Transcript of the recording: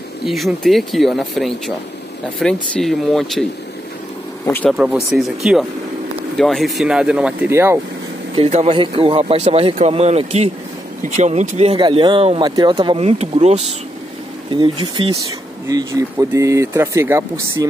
E juntei aqui, ó, na frente, ó. Na frente desse monte aí. Vou mostrar pra vocês aqui, ó. Deu uma refinada no material. Que o rapaz tava reclamando aqui que tinha muito vergalhão, o material tava muito grosso, entendeu? Difícil de poder trafegar por cima.